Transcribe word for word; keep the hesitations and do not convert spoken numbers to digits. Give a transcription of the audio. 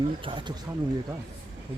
저쪽 산 위에가.